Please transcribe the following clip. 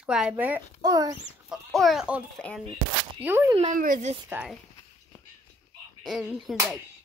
Subscriber or an old fan, you remember this guy. And he's like,